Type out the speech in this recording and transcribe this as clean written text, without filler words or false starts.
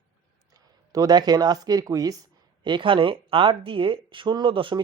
তো দেখেন আজকের কুইজ, এখানে 8 দিয়ে 0.